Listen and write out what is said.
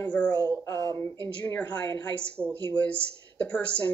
Girl in junior high and high school, he was the person.